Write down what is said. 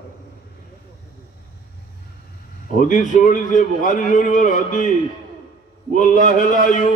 হাদিস পড়িছে, বুখারী শরীফর হাদিস, "ওয়াল্লাহি লা